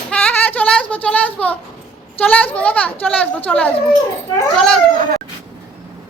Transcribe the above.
হ্যাঁ হ্যাঁ, চলে আসবো, চলে আসবো, চলে আসবো বাবা, চলে আসবো, চলে আসবো, চলে আসবো।